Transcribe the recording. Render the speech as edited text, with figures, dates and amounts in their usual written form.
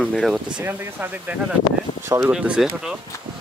Video করতেছি, এখান থেকে সাজেক দেখা যাচ্ছে, সবই করতেছি। ছোট।